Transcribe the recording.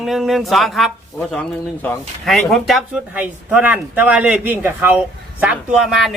112 ครับ โอ้ 2112 ให้ผมจับชุดให้เท่านั้น แต่ว่าเลขวิ่งกับเขาสามตัวมา